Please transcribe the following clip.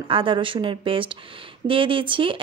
আদা রসুনের পেস্ট দিয়ে দিচ্ছি।